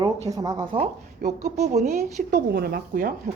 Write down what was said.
이렇게 해서 막아서 요 끝부분이 식도 부분을 막고요. 요